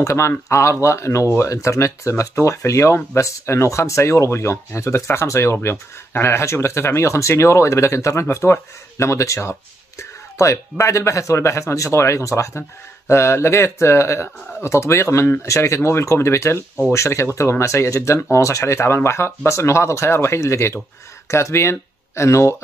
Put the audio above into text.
كمان عارضه انه انترنت مفتوح في اليوم، بس انه 5 يورو باليوم، يعني انت بدك تدفع 5 يورو باليوم، يعني على حكي بدك تدفع 150 يورو إذا بدك انترنت مفتوح لمدة شهر. طيب بعد البحث والبحث، ما بديش أطول عليكم صراحة، لقيت تطبيق من شركة موبيلكوم ديبيتل، والشركة قلت لكم انها سيئه جدا وما انصحش حد يتعامل معها، بس انه هذا الخيار الوحيد اللي لقيته. كاتبين انه.